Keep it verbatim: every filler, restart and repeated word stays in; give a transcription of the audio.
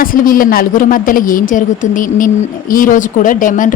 అసలు వీళ్ళ నలుగురు మధ్యలో ఏం జరుగుతుంది? నిన్న ఈ రోజు కూడా డెమన్.